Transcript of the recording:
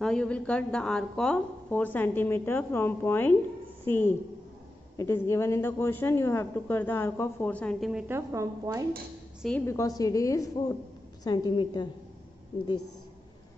Now you will cut the arc of 4 cm from point C. It is given in the question. You have to cut the arc of 4 cm from point C because CD is 4 cm. This.